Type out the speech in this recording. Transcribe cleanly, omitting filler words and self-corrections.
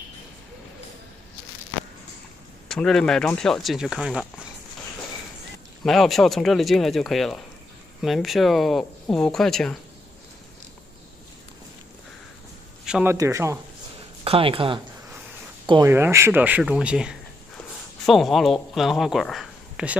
从这里买张票进去看一看。买好票从这里进来就可以了，门票5块钱。上到顶上看一看广元市的市中心，凤凰楼文化馆。这下。